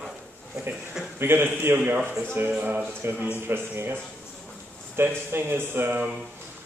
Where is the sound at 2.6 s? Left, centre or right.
Right.